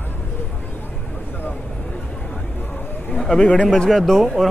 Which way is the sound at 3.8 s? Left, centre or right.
Centre.